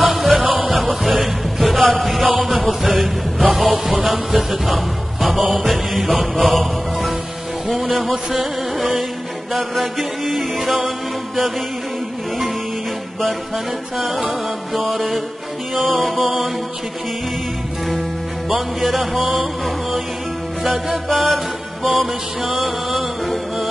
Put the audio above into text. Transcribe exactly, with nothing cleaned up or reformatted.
به نام حسین که در قیام حسین رها کنم ز ستم تمام ایران را. خون حسین در رگ ایران دوید، بر تن تبدار خیابان چکید، بانگ رهایی زده بر بام شهر.